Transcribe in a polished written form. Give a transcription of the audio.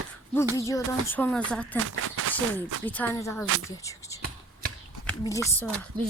Bu videodan sonra zaten bir tane daha video çıkacak. Birisi var. Bir.